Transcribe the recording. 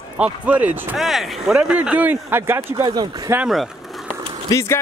On footage. Hey. Whatever you're doing, I got you guys on camera. These guys.